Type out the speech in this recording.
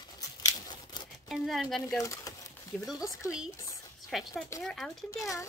And then I'm going to go give it a little squeeze, stretch that air out and down.